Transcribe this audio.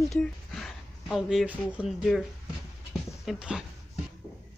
Deur. Alweer volgende deur.